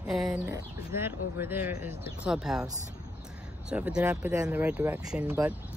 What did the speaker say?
And that over there is the clubhouse. So if I did not put that in the right direction, but